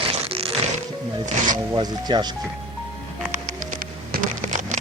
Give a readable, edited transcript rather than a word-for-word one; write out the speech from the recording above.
Мається на увазі тяжкі.